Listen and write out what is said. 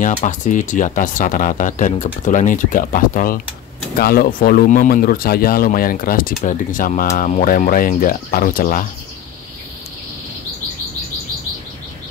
Pasti di atas rata-rata, dan kebetulan ini juga pastol. Kalau volume menurut saya lumayan keras dibanding sama murai-murai yang enggak paruh celah.